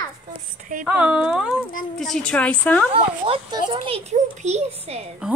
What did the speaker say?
Those tape. Oh, did she try some? Oh, what? There's only two pieces.